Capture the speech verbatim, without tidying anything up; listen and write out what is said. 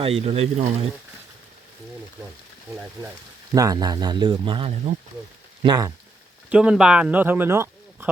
เลยพี่น้องเอ้ย นี่นี่นั่นข้างในข้างใน น่าน่าน่าเริ่มมาแล้วเนาะ น่านจนมันบานเนาะทางนั้นเนาะ